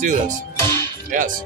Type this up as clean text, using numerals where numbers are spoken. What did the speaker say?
Do this. Yes.